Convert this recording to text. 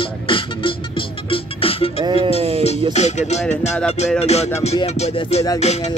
Ey, yo sé que no eres nada, pero yo también puede ser alguien en